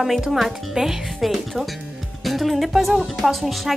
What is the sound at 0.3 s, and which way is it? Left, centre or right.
A woman's voice, centre.